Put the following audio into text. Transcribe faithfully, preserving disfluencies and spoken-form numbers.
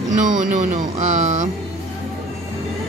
No, no, no. Uh,